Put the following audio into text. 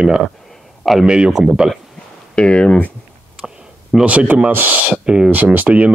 Al medio como tal. No sé qué más se me esté yendo.